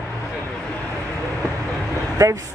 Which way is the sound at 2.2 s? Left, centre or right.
Right.